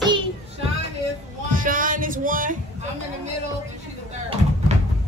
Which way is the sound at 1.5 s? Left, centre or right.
Right.